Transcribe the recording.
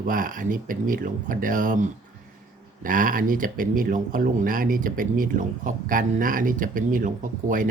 ว่าอันนี้เป็นมีดหลวงพ่อเดิม นะอันนี้จะเป็นมีดหลวงพ่อลุ่งนะอันนี้จะเป็นมีดหลวงพ่อกันนะอันนี้จะเป็นมีดหลวงพ่อกลวย